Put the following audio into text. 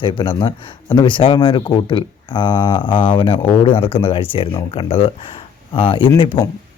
അന്ന് വിശാലമായൊരു കൂട്ടിൽ അവനെ ഓടി നടക്കുന്ന കാഴ്ചയായിരുന്നു നമുക്ക് കണ്ടത്. ഇന്നിപ്പം.